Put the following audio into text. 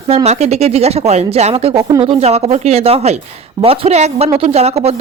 আপনার মাকে ডেকে জিজ্ঞাসা করেন যে আমাকে কখন নতুন জামা কাপড় কিনে দেওয়া হয়। বছরে একবার নতুন জামা কাপড়।